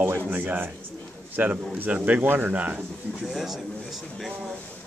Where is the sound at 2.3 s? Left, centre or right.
Right.